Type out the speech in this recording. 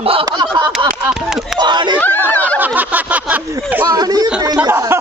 पानी पी लिया।